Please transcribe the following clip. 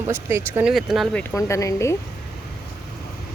Compost తెచ్చుకొని విత్తనాలు పెట్టుకుంటానండి.